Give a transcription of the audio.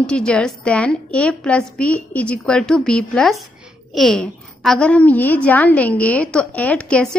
Integers then a plus b is equal to b plus a। अगर हम ये जान लेंगे तो ऐड कैसे।